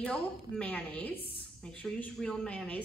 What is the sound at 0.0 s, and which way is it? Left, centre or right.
A woman's voice, centre.